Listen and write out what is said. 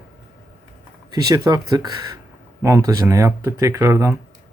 Fişe taktık. Montajını yaptık tekrardan.